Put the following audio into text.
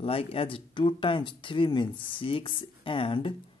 Like as 2 times 3 means 6 and